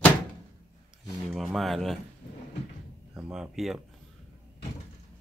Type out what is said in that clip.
มีมาม่าด้วย มาม่าเพียบ